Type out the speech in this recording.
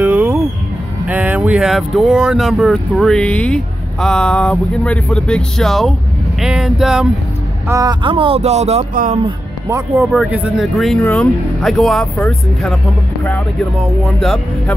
And we have door number 3. We're getting ready for the big show. And I'm all dolled up. Mark Wahlberg is in the green room. I go out first and kind of pump up the crowd and get them all warmed up. Have